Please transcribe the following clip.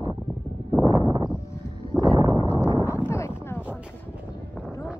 あんたが行くならわかるけど。